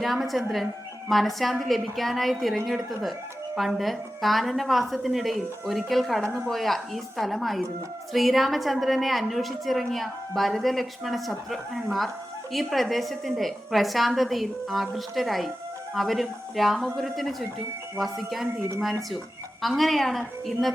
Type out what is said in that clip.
ശ്രീരാമചന്ദ്രൻ മനഃശാന്തി ലഭിക്കാനായി തിരഞ്ഞെടുത്തത് പണ്ട് കാനനവാസത്തിനിടയിൽ ഒരിക്കൽ കടന്നുപോയ ഈ സ്ഥലമായിരുന്നു. ശ്രീരാമചന്ദ്രനെ അന്വേഷിച്ചിറങ്ങിയ ഭരതലക്ഷ്മണ ശത്രുഘ്നന്മാർ ഈ പ്രദേശത്തിന്റെ പ്രശാന്തതയിൽ ആകൃഷ്ടരായി. അവരും രാമപുരത്തിനു ചുറ്റും വസിക്കാൻ തീരുമാനിച്ചു. അങ്ങനെയാണ് ഇന്നത്തെ